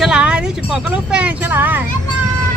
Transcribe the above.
Lại đi chụp bỏ cái lúc phê trở lại.